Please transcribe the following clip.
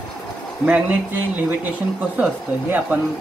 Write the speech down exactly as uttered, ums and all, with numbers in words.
मॅग्नेटचे लेव्हिटेशन कसं असतं हे आपण.